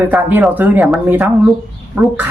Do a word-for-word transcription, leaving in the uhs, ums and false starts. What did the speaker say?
คือการที่เราซื้อเนี่ยมันมีทั้งลูกลูก